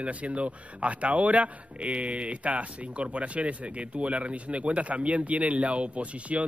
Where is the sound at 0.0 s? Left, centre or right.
Right.